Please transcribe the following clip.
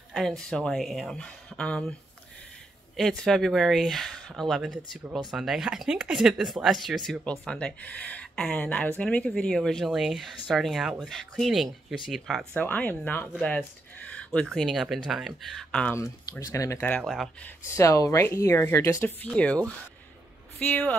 And so I am. It's February 11th. It's Super Bowl Sunday. I think I did this last year, Super Bowl Sunday. And I was going to make a video originally starting out with cleaning your seed pots. So I am not the best with cleaning up in time. We're just going to admit that out loud. So right here, here are just a few.